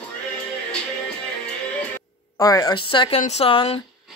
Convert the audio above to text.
Alright, our second song.